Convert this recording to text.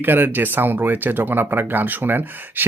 স্পিকারের যে সাউন্ড রয়েছে, যখন আপনারা গান শুনেন।